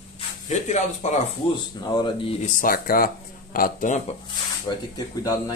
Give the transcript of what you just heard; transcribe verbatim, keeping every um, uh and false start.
Retirados os parafusos, na hora de sacar a tampa, vai ter que ter cuidado na